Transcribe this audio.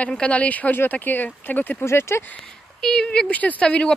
Na tym kanale, jeśli chodzi o takie tego typu rzeczy. I jakbyście zostawili łapkę.